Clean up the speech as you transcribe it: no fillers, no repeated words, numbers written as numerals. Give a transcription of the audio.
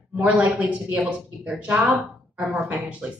more likely to be able to keep their job, are more financially